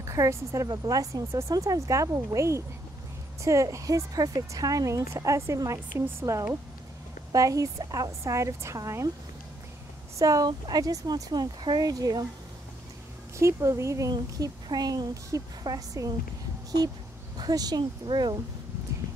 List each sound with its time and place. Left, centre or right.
0.0 s speech: right
7.3 s speech: right
10.1 s speech: right
13.4 s speech: right
14.1 s speech: right
17.4 s speech: right